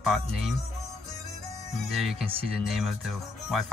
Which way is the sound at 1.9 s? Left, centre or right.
Centre.